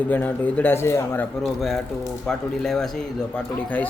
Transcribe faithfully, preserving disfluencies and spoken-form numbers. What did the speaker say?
બેન હાટું ઈદડા છે, અમારા પર્વભાઈ હાટું પાટોડી લાવ્યા છે, જો પાટોડી ખાય.